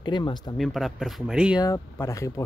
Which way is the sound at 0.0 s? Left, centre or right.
Centre.